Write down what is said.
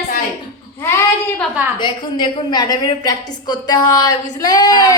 তাই? হ্যাঁ রে বাবা। দেখুন দেখুন, ম্যাডামের প্র্যাকটিস করতে হয়, বুঝলে?